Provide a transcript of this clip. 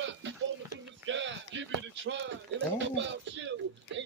Falling from the sky, give it a try. And how about you?